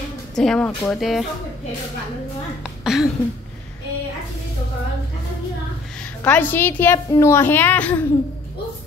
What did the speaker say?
Thế mà của đây. Cái gì thiệp nùa hé.